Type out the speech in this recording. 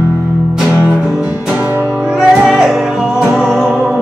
Leo.